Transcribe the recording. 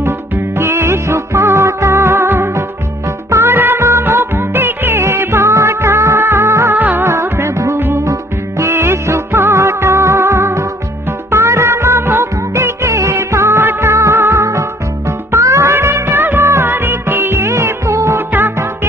యేసు పాట పరమముక్తికే బాట. ప్రభువు యేసు పాట పరమముక్తికే బాట. పాడిన వారికి ఏ పూట.